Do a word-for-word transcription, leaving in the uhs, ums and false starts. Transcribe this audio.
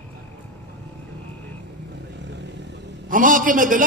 ہما کے میں دلا۔